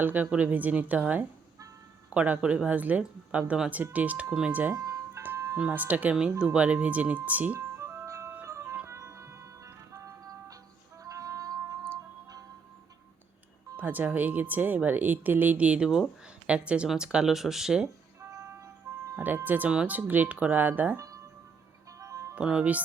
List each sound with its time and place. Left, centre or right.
0.0 s speech: right
4.7 s ice cream truck: right
5.5 s speech: right
7.6 s music: right
8.0 s music: right
13.7 s speech: right; by 17.8 s centre
18.2 s music: right
19.1 s speech: right
21.9 s music: right
22.4 s speech: centre